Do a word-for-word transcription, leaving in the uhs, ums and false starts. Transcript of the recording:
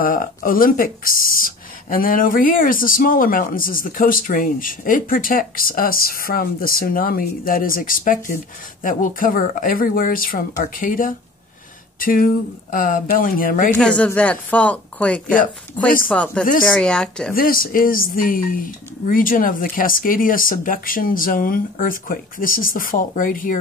Uh, Olympics. And then over here is the smaller mountains, is the Coast Range. It protects us from the tsunami that is expected that will cover everywhere from Arcata to uh, Bellingham, right here. Because of that fault quake, that Yep. This- quake fault that's this- very active. This is the region of the Cascadia Subduction Zone earthquake. This is the fault right here.